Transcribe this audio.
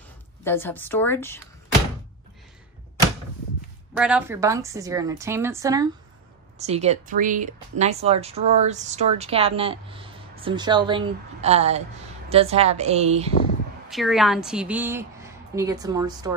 It does have storage. Right off your bunks is your entertainment center. So you get three nice large drawers, storage cabinet, some shelving. Does have a Furrion TV, and you get some more storage.